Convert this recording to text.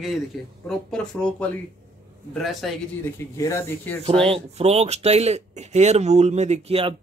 ये देखिए proper frock वाली ड्रेस आएगी जी। देखिए घेरा देखिए, frock style hair वूल में देखिए आप।